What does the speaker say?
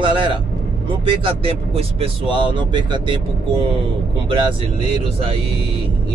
Galera, não perca tempo com esse pessoal, não perca tempo com brasileiros aí.